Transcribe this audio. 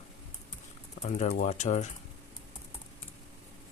Underwater.